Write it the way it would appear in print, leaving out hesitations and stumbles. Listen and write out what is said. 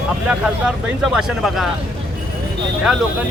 आपल्या खासदार ताईंचं भाषण बघा. या लोकांनी.